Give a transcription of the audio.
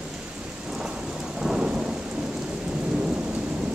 (no speech)